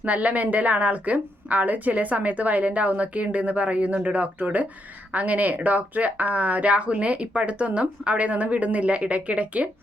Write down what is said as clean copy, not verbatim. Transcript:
നല്ല മെന്റലാണ് ആൾക്ക്. ആള് ചില സമയത്ത് വയലന്റ് ആവുന്നൊക്കെ ഉണ്ട് എന്ന് പറയുന്നുണ്ട് ഡോക്ടറോട്. അങ്ങനെ ഡോക്ടർ രാഹുലിനെ ഇപ്പം അടുത്തൊന്നും അവിടെ നിന്നും വിടുന്നില്ല. ഇടയ്ക്കിടയ്ക്ക്.